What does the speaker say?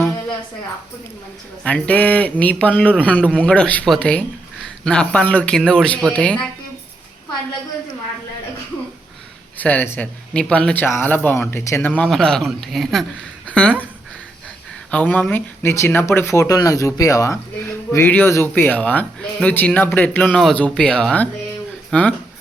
వస్తాయి, అప్పుడు నీకు మంచిగా వస్తుంది. అంటే నీ పనులు రెండు ముంగడ ఒడిచిపోతాయి, నా పనులు కింద ఒడిచిపోతాయి. నాకు ఈ పండ్ల గురించి మాట్లాడకు. సరే సరే, నీ పనులు చాలా బాగుంటాయి, చందమామలా ఉంటాయి. అవు మమ్మీ, నీ చిన్నప్పుడు ఫోటోలు నాకు చూపియావా? లేవు. వీడియో చూపియావా? నువ్వు చిన్నప్పుడు ఎట్లున్నావో చూపియావా? లేవు. ఆ?